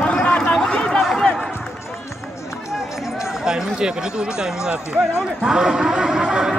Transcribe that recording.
Timing check करी तू भी, टाइमिंग आपकी।